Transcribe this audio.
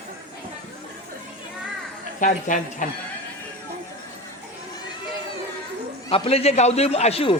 छान छान छान. आपले जे गावदेवी आशू.